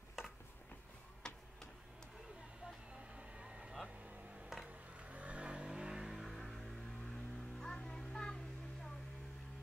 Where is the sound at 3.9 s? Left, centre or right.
Right.